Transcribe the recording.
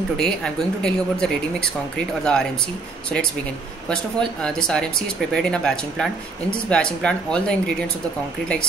Today I'm going to tell you about the Readymix concrete or the RMC. So let's begin. First of all, this RMC is prepared in a batching plant. In this batching plant, all the ingredients of the concrete like